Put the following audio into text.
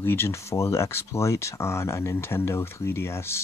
Legion 4 exploit on a Nintendo 3DS.